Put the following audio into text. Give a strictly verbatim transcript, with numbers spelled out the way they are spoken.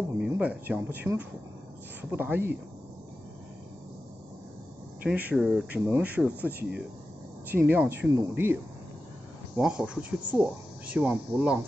不明白，讲不清楚，词不达意，真是只能是自己尽量去努力，往好处去做，希望不浪。